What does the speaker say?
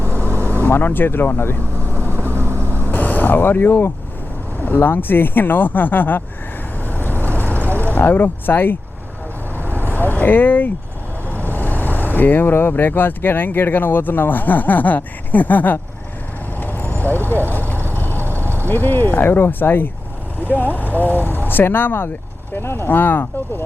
మనోని చేతిలో ఉన్నది. How are you? Long see no. Hi bro Sai. ఏయ్, ఏం బ్రో, బ్రేక్ఫాస్ట్కేనా ఇంకెక్కడికైనా పోతున్నావా? మీది? Hi bro Sai. ఇదా? సెనా మాది. సెనానా? ఆ. అవుతుందా?